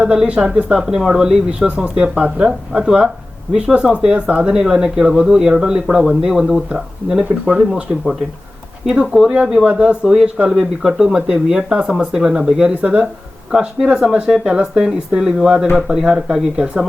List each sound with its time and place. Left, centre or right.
0.0 s speech: centre
8.9 s speech: centre
12.7 s speech: right
13.5 s speech: centre